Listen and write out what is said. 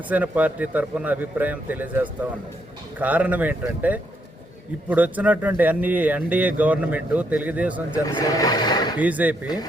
Janasena party తరఫున అభిప్రాయం తెలియజేస్తా ఉన్నాం. కారణం ఏంటంటే ఇప్పుడు వచ్చినటువంటి NDA government, Telugu Desam, Janasena, BJP.